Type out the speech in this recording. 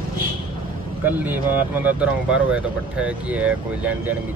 कल ही मैं आत्मा दादा बाहर हुए तो बट्ठे की है कोई लेन देन भी।